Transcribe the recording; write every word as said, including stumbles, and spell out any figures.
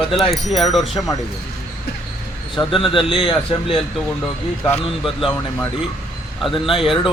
ಬದಲಾಯಿಸಿ ಎರಡು ವರ್ಷ ಮಾಡಿದೆ. ಸದನದಲ್ಲಿ, ಅಸೆಂಬ್ಲಿಯಲ್ಲಿ ತಗೊಂಡೋಗಿ ಕಾನೂನು ಬದಲಾವಣೆ ಮಾಡಿ ಅದನ್ನು ಎರಡು.